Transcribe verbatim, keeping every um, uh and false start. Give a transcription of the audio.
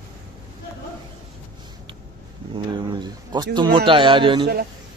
कस्तो मोटा यार यो नि।